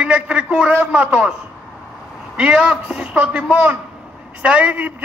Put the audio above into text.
Ηλεκτρικού ρεύματος, η αύξηση των τιμών στα ήδη